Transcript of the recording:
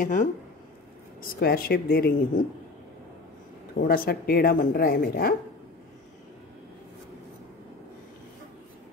यहाँ square shape दे रही हूँ, थोड़ा सा टेढ़ा बन रहा है मेरा।